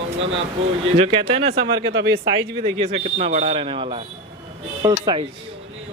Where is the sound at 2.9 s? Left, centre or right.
Right.